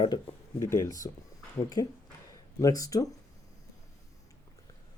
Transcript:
Details. Okay, next.